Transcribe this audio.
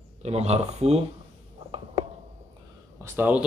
Tady mám harfu. A stálo to